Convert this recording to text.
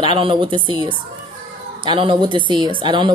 I don't know what this is. I don't know what this is. I don't know.